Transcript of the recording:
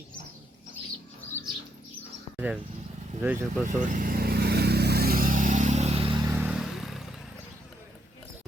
જોઈ શકો છો.